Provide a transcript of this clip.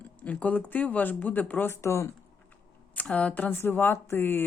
Колектив ваш буде просто транслювати.